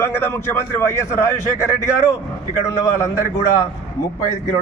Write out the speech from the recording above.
దివంగత ముఖ్యమంత్రి వైఎస్ రాజశేఖర రెడ్డి గారు ఇక్కడ ఉన్న వాళ్ళందరికీ కూడా 35 కిలోల.